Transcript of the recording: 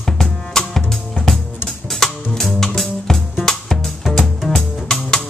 (no speech)